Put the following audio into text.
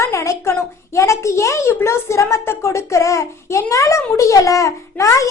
நினைக்கணும். எனக்கு ஏன் இவ்ளோ சிரமத்தை கொடுக்கிற, என்னால முடியல, நான்